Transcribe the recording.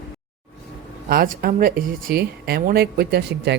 আজ আমরা এসেছি এমন এক ঐতিহাসিক জায়গা।